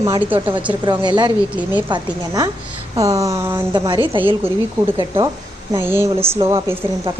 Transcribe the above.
மாடி தோட்டம் வச்சுருக்கிறவங்க எல்லார் வீட்லேயுமே பார்த்திங்கன்னா இந்த மாதிரி தையல் குருவி கூடு கட்டும். நான் ஏன் இவ்வளோ ஸ்லோவாக பேசுகிறேன்னு பார்க்க.